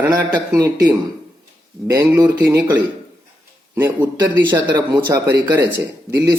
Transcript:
કર્ણાટકની ટીમ બેંગલુરથી નીકળી ને ઉત્તર દિશા તરફ મુસાફરી કરે છે. દિલ્હી.